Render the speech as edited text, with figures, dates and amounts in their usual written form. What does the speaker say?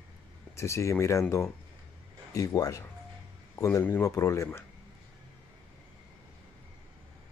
Se sigue mirando igual, con el mismo problema.